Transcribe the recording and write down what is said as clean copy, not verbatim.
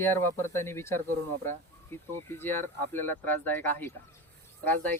PGR वापरताना विचार करून वापरा की तो PGR आपल्याला त्रासदायक आहे का, त्रासदायक.